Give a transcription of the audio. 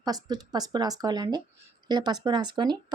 పసుపు రాసుకోవాలండి. ఇలా పసుపు రాసుకొని.